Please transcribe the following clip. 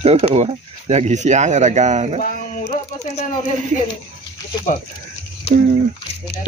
Wah, ya gisiang ya ragan. Bang murah apa sing dan orient bikin. Coba.